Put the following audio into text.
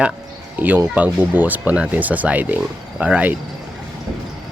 Yung pagbubuhos po natin sa siding. Alright.